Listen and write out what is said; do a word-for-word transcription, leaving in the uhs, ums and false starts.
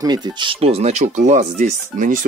Отметить, что значок ЛАЗ здесь нанесен.